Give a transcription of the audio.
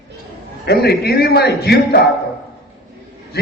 એમની ટીવીમાં જીવતા હતો.